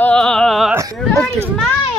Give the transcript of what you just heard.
30 miles.